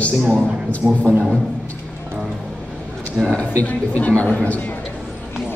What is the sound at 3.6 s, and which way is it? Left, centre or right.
A man's voice, left.